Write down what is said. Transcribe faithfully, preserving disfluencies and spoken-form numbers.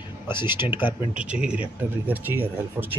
Assistant carpenter चाहिए, erector rigour चाहिए और हेल्पर चाहिए।